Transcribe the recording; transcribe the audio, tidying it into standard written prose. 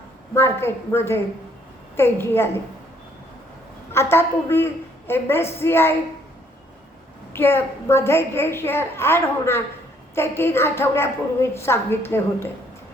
मार्केटमध्ये तेजी आली. आता तुम्ही MSCI मध्ये जे शेअर ॲड होणार ते 3 आठवड्यापूर्वीच सांगितले होते.